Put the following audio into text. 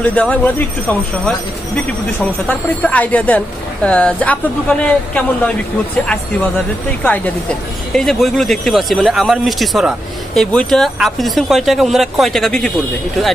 দেওয়া হয়, ওনাদের একটু সমস্যা হয়, বিক্রি করতে সমস্যা। তারপরে একটু আইডিয়া দেন যে আপনার দোকানে কেমন দামে বিক্রি হচ্ছে আজকে বাজারে, একটু আইডিয়া দিতেন। এই যে বইগুলো দেখতে পাচ্ছি, মানে আমার মিষ্টি ছড়া, এই বইটা আপনি দিচ্ছেন কয় টাকা, ওনারা কয় টাকা বিক্রি করবে, একটু।